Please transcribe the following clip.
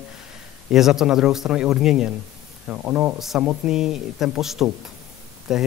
Je za to na druhou stranu i odměněn. Jo, ono samotný ten postup tehdy.